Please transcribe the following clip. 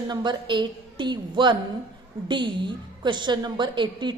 Number 81 D, question number 80.